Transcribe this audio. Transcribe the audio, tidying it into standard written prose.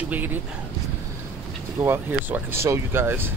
Situated to go out here so I can show you guys.